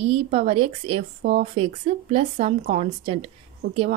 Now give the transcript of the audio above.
E power x f of x plus some constant, ஓகேவா?